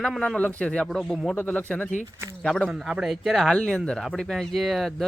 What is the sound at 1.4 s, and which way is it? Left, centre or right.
Speech, centre.